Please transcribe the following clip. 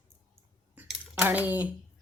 आणि.